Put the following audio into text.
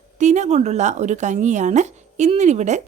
തിന കൊണ്ടുള്ള ഒരു കഞ്ഞിയാണ് ഇന്നിവിടെ.